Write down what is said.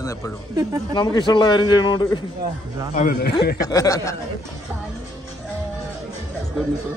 എപ്പോഴും. നമുക്കിഷ്ടമുള്ള കാര്യം ചെയ്യണോണ്ട്.